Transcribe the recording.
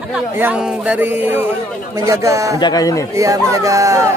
Yang dari menjaga ini. Iya, menjaga.